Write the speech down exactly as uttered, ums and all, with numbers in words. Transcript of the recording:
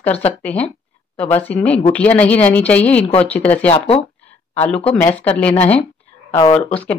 कर सकते हैं। तो बस इनमें गुठलियाँ नहीं रहनी चाहिए, इनको अच्छी तरह से आपको आलू को मैश कर लेना है। और उसके।